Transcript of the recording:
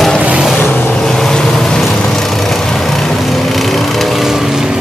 (no speech)